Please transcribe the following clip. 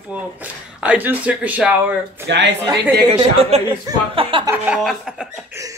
I just took a shower. Guys, he didn't take a shower. He's fucking gross.